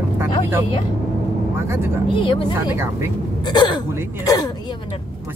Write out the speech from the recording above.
Tadi kita iya. Makan juga. Iya, benar. Sate kambing, gulingnya. Iya benar.